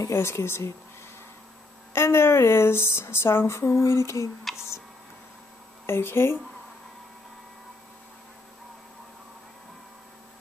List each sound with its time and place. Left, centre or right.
0.1 s speech: left
2.0 s speech: left
5.9 s speech: left